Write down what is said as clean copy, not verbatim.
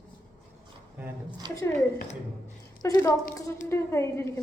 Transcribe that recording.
പക്ഷേ ഡോക്ടറിന്റെ കയ്യിലിരിക്കുന്ന.